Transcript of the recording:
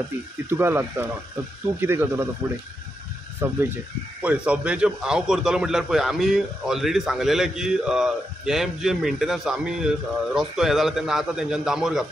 ती तुका लागता, तूं कितें करतलो आतां फुडें सबवेचें? पळय, सबवेचे हांव करतलो म्हटल्यार पळय, आमी ऑलरेडी सांगलेलें की हें जे मेंटेनन्स आमी रस्तो हें जाला तेन्ना आतां तेंच्यानी डांबर घातलो.